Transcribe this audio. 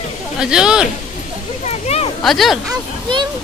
हजुर हजुर।